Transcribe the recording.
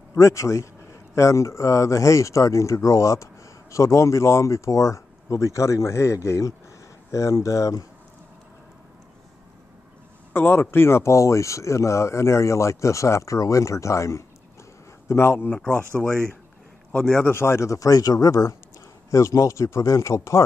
Richly, and the hay starting to grow up, so it won't be long before we'll be cutting the hay again. And a lot of cleanup always in an area like this after a winter time. The mountain across the way on the other side of the Fraser River is mostly provincial park.